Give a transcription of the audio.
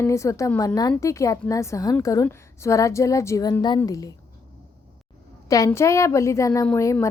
स्वतः मरणांतिक यातना सहन करून स्वराज्याला जीवनदान दिले. त्यांच्या या बलिदानामुळे.